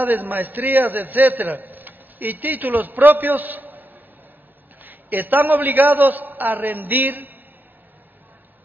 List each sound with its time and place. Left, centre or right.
0.0 s a man's voice: right